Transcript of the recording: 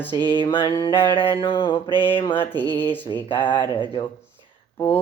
મંડળનું પ્રેમથી સ્વીકારજો.